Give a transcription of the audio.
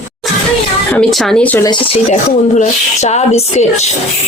আমি চা নিয়ে চলে এসেছি, দেখো বন্ধুরা, চা বিস্কিট।